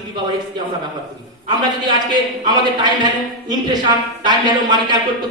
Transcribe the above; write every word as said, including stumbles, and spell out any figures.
The power x কে আমরা ব্যবহার করি। আমরা যদি আজকে আমাদের time value, inflation, time value money calculate।